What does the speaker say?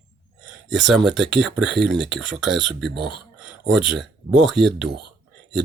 І саме таких прихильників шукає собі Бог. Отже, Бог є дух. І